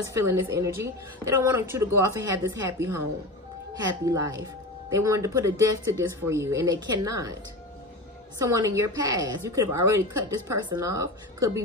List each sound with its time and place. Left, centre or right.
0.0 s speech: centre
8.4 s speech: centre